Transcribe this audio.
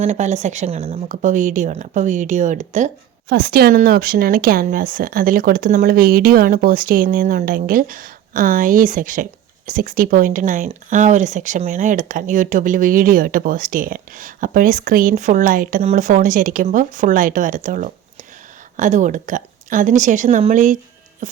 അങ്ങനെ പല സെക്ഷൻ കാണാം. നമുക്കിപ്പോൾ വീഡിയോ ആണ്. അപ്പോൾ വീഡിയോ എടുത്ത് ഫസ്റ്റ് കാണുന്ന ഓപ്ഷനാണ് ക്യാൻവാസ്. അതിൽ കൊടുത്ത് നമ്മൾ വീഡിയോ ആണ് പോസ്റ്റ് ചെയ്യുന്നതെന്നുണ്ടെങ്കിൽ ഈ സെക്ഷൻ 60.9 ആ ഒരു സെക്ഷൻ വേണം എടുക്കാൻ, യൂട്യൂബിൽ വീഡിയോ ആയിട്ട് പോസ്റ്റ് ചെയ്യാൻ. അപ്പോഴേ സ്ക്രീൻ ഫുള്ളായിട്ട് നമ്മൾ ഫോൺ ശരിക്കുമ്പോൾ ഫുള്ളായിട്ട് വരത്തുള്ളൂ. അത് കൊടുക്കുക. അതിനുശേഷം നമ്മൾ ഈ